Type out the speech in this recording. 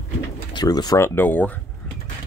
Through the front door.